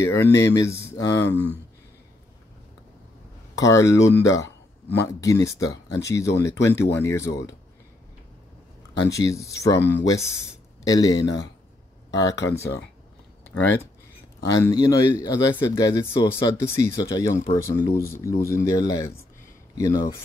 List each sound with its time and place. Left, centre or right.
0.0 s speech: centre
3.5 s speech: centre
9.1 s speech: centre